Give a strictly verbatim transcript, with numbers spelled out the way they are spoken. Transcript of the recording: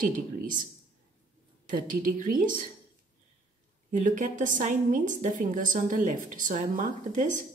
Degrees. thirty degrees. You look at the sign means the fingers on the left. So I marked this.